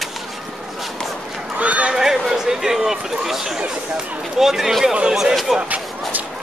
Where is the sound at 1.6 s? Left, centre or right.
Right.